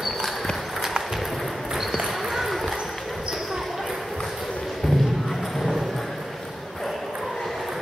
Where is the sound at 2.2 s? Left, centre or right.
Centre.